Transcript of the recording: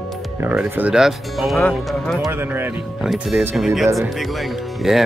Y'all ready for the dive? Oh, more than ready. I think today's gonna be better. Some big length. Yeah,